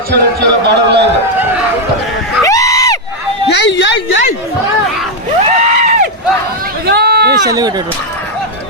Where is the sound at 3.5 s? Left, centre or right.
Left.